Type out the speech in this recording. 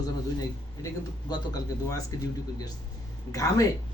যেন দুই নাই। এটা কিন্তু গতকালকে দোয়া, আজকে ডিউটি করে আসছে ঘামে।